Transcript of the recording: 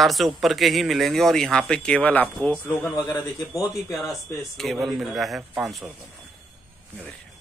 से ऊपर के ही मिलेंगे। और यहाँ पे केवल आपको स्लोगन वगैरह देखिए, बहुत ही प्यारा स्पेस केवल मिल रहा है 500 रुपये में। ये देखिए।